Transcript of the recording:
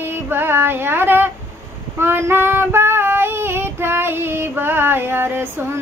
बायर ओना बैठाई बायर।